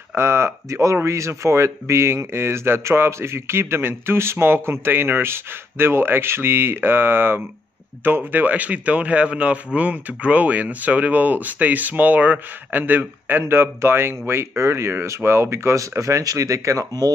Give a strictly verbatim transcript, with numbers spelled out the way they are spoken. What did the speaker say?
Uh, the other reason for it being is that triops, if you keep them in too small containers, they will actually um, don't they will actually don't have enough room to grow in, so they will stay smaller and they end up dying way earlier as well, because eventually they cannot molt.